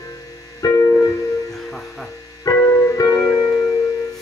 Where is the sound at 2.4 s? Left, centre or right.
Left.